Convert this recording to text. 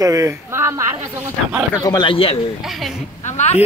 Más amargas son. Amarga como la hiel. Amarga.